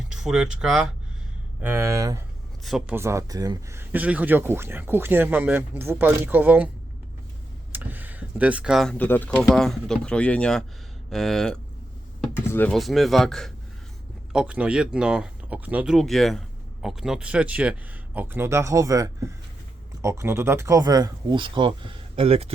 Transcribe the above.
Czwóreczka. Co poza tym? Jeżeli chodzi o kuchnię. Kuchnię mamy dwupalnikową. Deska dodatkowa do krojenia, zlewozmywak. Okno jedno, okno drugie, okno trzecie, okno dachowe, okno dodatkowe, łóżko elektryczne.